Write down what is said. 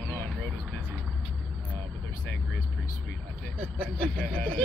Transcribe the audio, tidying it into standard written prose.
On. Road is busy, but their sangria is pretty sweet. I think I had.